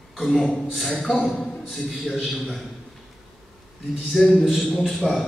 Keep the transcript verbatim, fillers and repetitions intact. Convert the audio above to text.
Comment, cinq ans? S'écria Girbaud. Les dizaines ne se comptent pas.